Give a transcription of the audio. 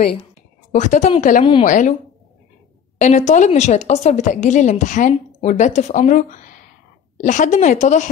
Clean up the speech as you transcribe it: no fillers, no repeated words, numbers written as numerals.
واختتموا كلامهم وقالوا إن الطالب مش هيتأثر بتأجيل الامتحان والبت في أمره لحد ما يتضح.